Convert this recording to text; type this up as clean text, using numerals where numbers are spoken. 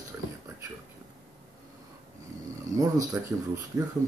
Стране, подчеркиваю. Можно с таким же успехом.